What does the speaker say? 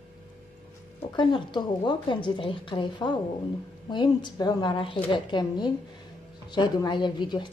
وكنردو هو وكنزيد عليه قريفه. المهم نتبعوا مراحل كاملين، شاهدوا معايا الفيديو.